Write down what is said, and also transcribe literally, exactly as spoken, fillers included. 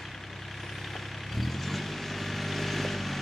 (no speech)